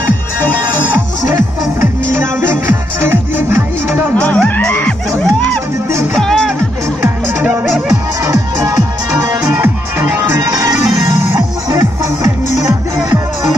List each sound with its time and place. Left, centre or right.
1.3 s music: right
4.1 s music: centre
6.1 s music: centre
9.5 s music: right